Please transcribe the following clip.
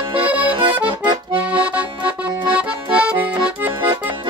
(no speech)